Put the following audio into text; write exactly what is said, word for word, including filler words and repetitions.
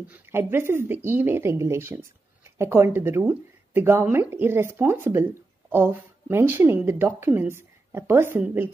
addresses the e-way regulations. According to the rule, the government is responsible of mentioning the documents a person will